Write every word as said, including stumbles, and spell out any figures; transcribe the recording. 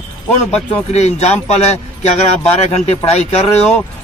उन बच्चों के लिए एग्जाम्पल है कि अगर आप बारह घंटे पढ़ाई कर रहे हो।